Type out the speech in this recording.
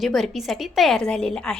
बर्फीसाठी तयार झालेलं आहे.